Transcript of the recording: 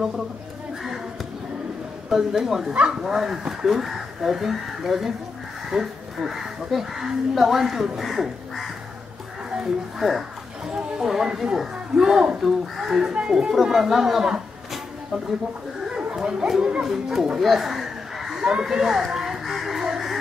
रोक, रोक। 1 2 1 2 Darjeeling, Darjeeling, hook, hook. Okay? ल, 1 2 3 4 3 4 4 1 2 3 4 1 2 3 4। पुरा, पुरा, लामो, लामो। 1 2 3 4 1 2 3 4। Yes. 1 2 3 4।